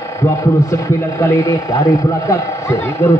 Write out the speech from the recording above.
29 kali ini dari belakang sehingga.